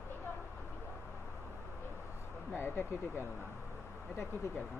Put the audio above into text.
না, এটা ক্রিটিক্যাল না, এটা ক্রিটিক্যাল না।